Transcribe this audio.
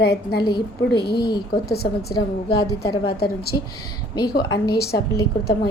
ప్రయత్నాలు ఇప్పుడు ఈ కొత్త సంవత్సరం ఉగాది తర్వాత నుంచి మీకు అన్నీ సఫలీకృతం.